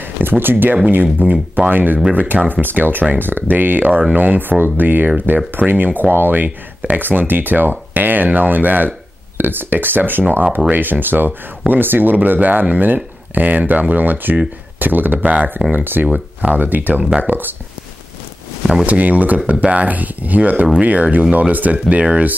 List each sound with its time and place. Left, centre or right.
0.0 s a sound: right
1.2 s speech: right
18.9 s speech: right